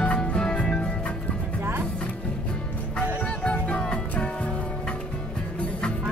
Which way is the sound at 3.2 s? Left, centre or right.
Left.